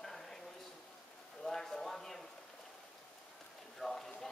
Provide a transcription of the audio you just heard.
Kind of hang loose and relax. I want him to drop his.